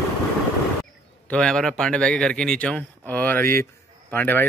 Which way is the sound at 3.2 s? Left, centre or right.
Left.